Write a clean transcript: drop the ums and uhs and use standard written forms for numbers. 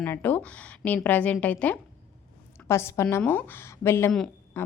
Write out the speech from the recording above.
అన్నట్టు. నేను ప్రజెంట్ అయితే పసుపన్నము, బెల్లం.